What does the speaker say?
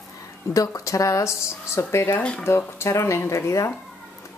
2 cucharadas soperas, 2 cucharones en realidad.